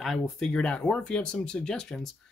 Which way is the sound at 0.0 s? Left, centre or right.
Centre.